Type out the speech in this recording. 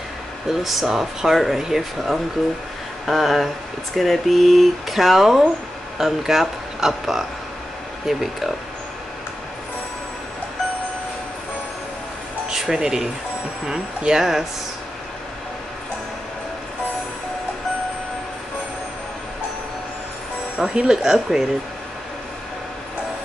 Little soft heart right here for Eungu. It's gonna be Cow Ungap Appa. Here we go. Trinity. Yes. Oh, he looked upgraded.